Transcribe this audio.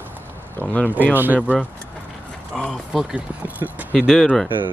Don't let him pee on there, bro. Oh, fuck it. He did, right? Hell.